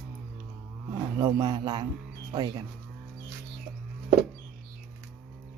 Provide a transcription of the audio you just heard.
เรามาล้างอ้อยกัน